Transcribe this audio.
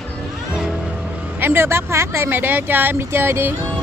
Em đưa bác Phát đây, mẹ đeo cho em đi chơi đi.